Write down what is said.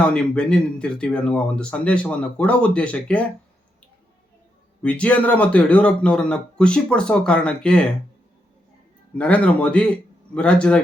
ನಾವು ನಿಮ್ಮ ಬೆನ್ನಿಗೆ ನಿಂತಿರ್ತೀವಿ ಅನ್ನುವ ಒಂದು ಸಂದೇಶವನ್ನು ಕೊಡೋ ಉದ್ದೇಶಕ್ಕೆ ವಿಜಯೇಂದ್ರ ಮತ್ತು ಯಡಿಯೂರಪ್ಪನವರನ್ನು ಖುಷಿಪಡಿಸೋ ಕಾರಣಕ್ಕೆ ನರೇಂದ್ರ ಮೋದಿ ರಾಜ್ಯದ.